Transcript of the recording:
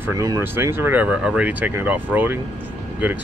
For numerous things or whatever. Already taken it off-roading. Good.